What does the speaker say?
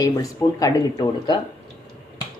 Table spoon കടുക് ഇട്ട് കൊടുക്കുക.